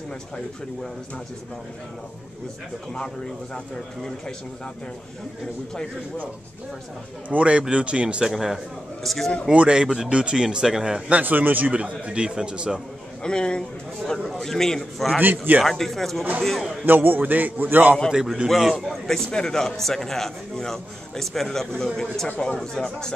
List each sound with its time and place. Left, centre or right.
3.5 s a man's voice: centre
7.2 s a man's voice: right
8.3 s speech: centre
9.5 s speech: centre
11.1 s a man's voice: right
13.2 s a man's voice: centre
14.1 s speech: centre
14.4 s a man's voice: centre
16.8 s a man's voice: right
18.5 s a man's voice: centre